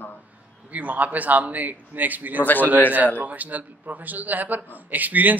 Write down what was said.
क्योंकि वहाँ पे सामने इतने एक्सपीरियंस बॉलर्स हैं, प्रोफेशनल तो है पर एक्सपीरियंस।